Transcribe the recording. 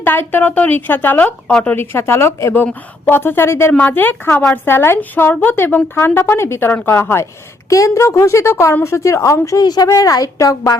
দায়িত্বরত রিকশা চালক, অটোরিকশা চালক এবং পথচারীদের মাঝে খাবার স্যালাইন, শরবত এবং ঠান্ডা পানি বিতরণ করা হয়। কেন্দ্র ঘোষিত কর্মসূচির অংশ হিসেবে রাইট টক।